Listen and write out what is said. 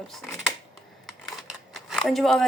Önce bu.